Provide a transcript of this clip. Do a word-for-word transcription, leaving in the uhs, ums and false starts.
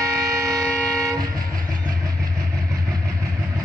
(no speech)